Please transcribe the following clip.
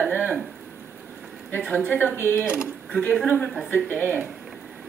는 전체적인 극의 흐름을 봤을 때.